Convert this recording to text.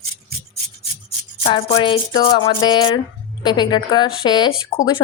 তারপরে এই তো আমাদের পেঁপে গ্রেট করা শেষ। খুবই।